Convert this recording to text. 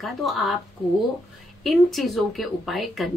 तो आपको इन चीजों के उपाय करने।